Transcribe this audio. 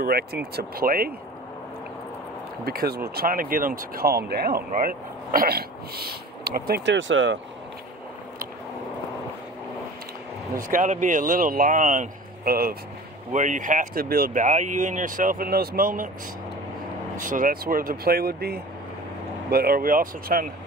Directing to play because we're trying to get them to calm down, right? I think there's got to be a little line of where you have to build value in yourself in those moments. So that's where the play would be. But are we also trying to,